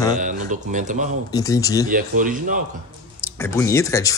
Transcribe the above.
É, no documento é marrom. Entendi. E é cor original, cara. É bonito, cara.